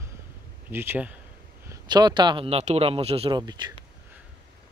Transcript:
Widzicie? Co ta natura może zrobić?